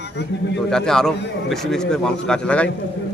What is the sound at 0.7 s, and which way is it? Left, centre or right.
A man's voice, centre.